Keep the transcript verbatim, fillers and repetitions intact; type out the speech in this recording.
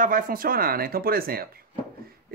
Vai funcionar, né? Então, por exemplo,